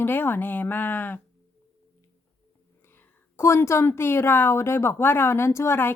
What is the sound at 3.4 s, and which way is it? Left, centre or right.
A woman's voice, left.